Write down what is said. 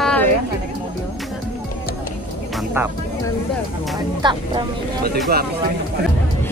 Mantap. Mantap. Mantap ramenya. Batu gua apa?